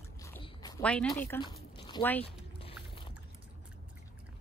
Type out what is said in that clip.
Quay nó đi con. Quay.